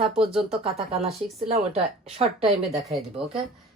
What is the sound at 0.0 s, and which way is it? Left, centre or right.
Speech, centre.